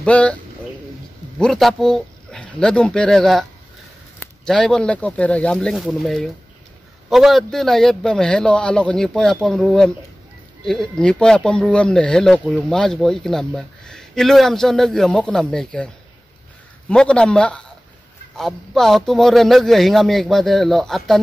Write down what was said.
Be Bur Tapu ledum perega, Jaibon leko perega yamling kunmeyo. Ogo dina yebbe me helo alok nyipo yapom ruam, nyipo yapom ruam ne helo kuyu maj bo iknam me. Ilu yamso nege moknam meke. Moknam me abba hotum hore nege hingam ek bade lo Aptani.